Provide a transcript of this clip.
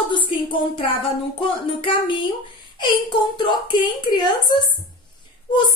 Todos que encontrava no caminho, encontrou quem, crianças? O